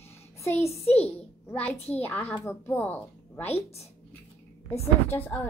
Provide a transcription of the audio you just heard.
So you see, right here I have a ball, right? This is just a